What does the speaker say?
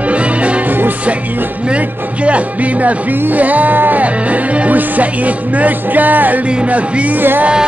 والسقية مكة لينا فيها، والسقية مكة لينا فيها.